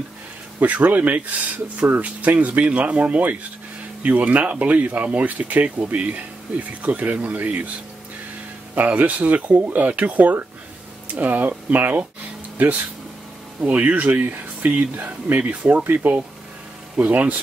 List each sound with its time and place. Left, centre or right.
0.6 s speech: right
8.7 s speech: right
13.6 s speech: right
13.9 s speech: right